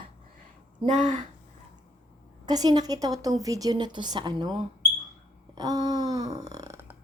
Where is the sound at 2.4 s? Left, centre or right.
Centre.